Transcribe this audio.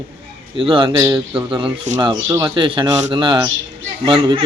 ಇದು ಹಂಗೆ ಇರ್ತಾರೆ ಸುಮ್ಮನೆ ಆಗ್ಬಿಟ್ಟು ಮತ್ತೆ ಶನಿವಾರ ದಿನ ಬಂದು.